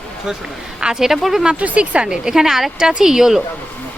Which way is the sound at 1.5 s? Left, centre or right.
Right.